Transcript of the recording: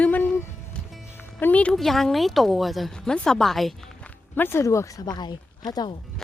คือมันมีทุกอย่างในโตอะจ้ะมันสบาย มันสะดวกสบายเขาเจ้า